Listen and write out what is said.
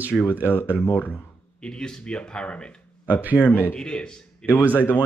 History with El Morro. It used to be a pyramid. A pyramid. Well, it is. It was like the one.